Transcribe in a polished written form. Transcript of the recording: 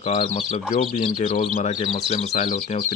मतलब जो भी इनके रोज़मर्रा के मसले मसाइल होते हैं, उस।